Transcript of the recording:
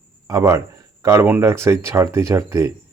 আবার carbon dioxide ছাড়তে ছাড়তে।